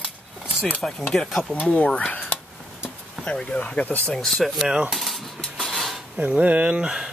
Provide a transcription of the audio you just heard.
Let's see if I can get a couple more. There we go. I got this thing set now. And then